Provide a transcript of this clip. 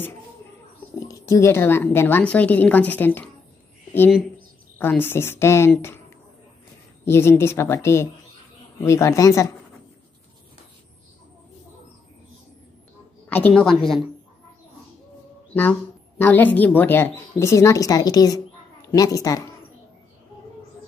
Q greater than 1, so it is inconsistent. Inconsistent. Using this property, we got the answer. I think no confusion. Now let's give vote here. This is not star, it is math star.